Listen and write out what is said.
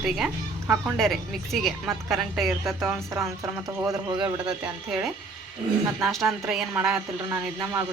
ಈಗ ಹಾಕ್ಕೊಂಡೆ ರೀ ಮಿಕ್ಸಿಗೆ. ಮತ್ತು ಕರೆಂಟ್ ಇರ್ತೈತೆ ಒಂದ್ಸಲ ಒಂದ್ಸಲ, ಮತ್ತು ಹೋದ್ರೆ ಹೋಗೇ ಬಿಡ್ತೈತೆ ಅಂಥೇಳಿ. ಮತ್ತು ನಾಷ್ಟ ಅಂತ ಏನು ಮಾಡಾಕತ್ತಿಲ್ಲ ರೀ ನಾನು, ಇದನ್ನ.